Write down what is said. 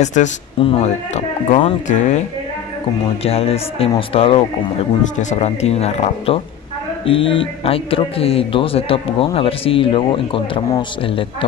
Este es uno de Top Gun que, como ya les he mostrado, como algunos ya sabrán, tiene una Raptor. Y hay creo que dos de Top Gun. A ver si luego encontramos el de Top.